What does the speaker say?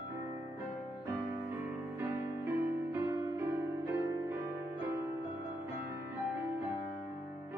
(no speech)